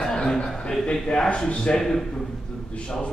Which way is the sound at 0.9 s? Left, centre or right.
Centre.